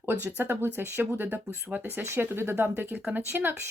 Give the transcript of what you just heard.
Отже, ця таблиця ще буде дописуватися, ще я туди додам декілька начинок.